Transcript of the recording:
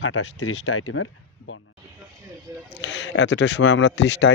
28-30টা আইটেমের বর্ণনা। এতটা সময় আমরা 30টা।